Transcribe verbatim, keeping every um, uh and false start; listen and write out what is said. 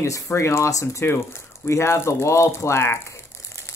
Is friggin' awesome too. We have the wall plaque.